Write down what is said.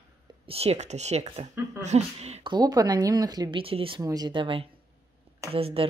Секта, секта. Клуб анонимных любителей смузи. Давай. За здоровье.